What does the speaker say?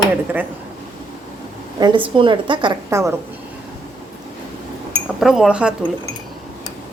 எடுக்கிறேன். 2 ஸ்பூன் எடுத்தால் கரெக்டாக வரும். அப்புறம் மிளகாத்தூள்.